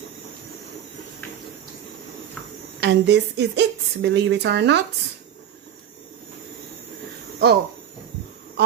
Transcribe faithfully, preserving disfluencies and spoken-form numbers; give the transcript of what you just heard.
And this is it, believe it or not. Oh.